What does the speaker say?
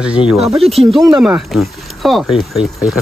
十斤有啊，不就挺重的吗？嗯，好，可以可以可以。